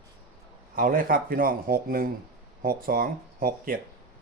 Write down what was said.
เอาเลยครับพี่น้อง61 62 67